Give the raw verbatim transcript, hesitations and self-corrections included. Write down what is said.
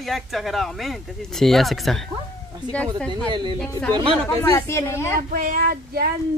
Ya exageradamente, sí, sí, ya se exagera. Así como te tenía el, el, tu hermano que ¿Cómo la tiene? Ya, pues ya, ya.